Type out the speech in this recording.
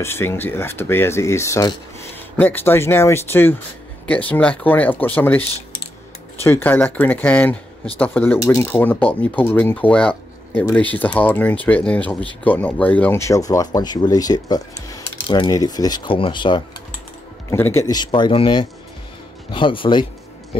Things, it'll have to be as it is. So next stage now is to get some lacquer on it. I've got some of this 2K lacquer in a can and stuff with a little ring pull on the bottom. You pull the ring pull out, it releases the hardener into it, and then it's obviously got not very long shelf life once you release it, but we only need it for this corner. So I'm going to get this sprayed on there, and hopefully it